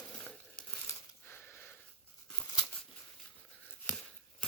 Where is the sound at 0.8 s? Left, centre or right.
Left.